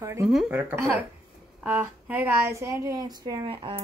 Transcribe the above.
Hey guys, I'm doing an experiment.